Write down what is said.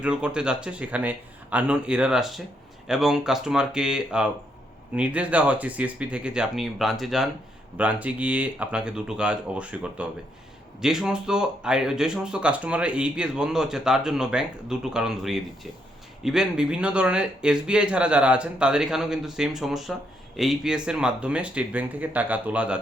Withdrawal করতে যাচ্ছে, সেখানে আননোন এরার আসছে এবং কাস্টমারকে নির্দেশ দেওয়া হচ্ছে সিএসপি থেকে যে আপনি ব্রাঞ্চে যান, ব্রাঞ্চে গিয়ে আপনাকে দুটো কাজ অবশ্যই করতে হবে। যে সমস্ত কাস্টমাররা এইপিএস বন্ধ হচ্ছে, তার জন্য ব্যাংক দুটো কারণ ধরিয়ে দিচ্ছে। ইভেন বিভিন্ন ধরনের এসবিআই ছাড়া যারা আছেন, তাদের এখানেও কিন্তু সেম সমস্যা, এইপিএস এর মাধ্যমে স্টেট ব্যাংক থেকে টাকা তোলা যাচ্ছে।